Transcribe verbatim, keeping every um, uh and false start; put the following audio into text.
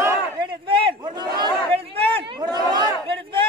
Ladies man, ladies man, ladies man.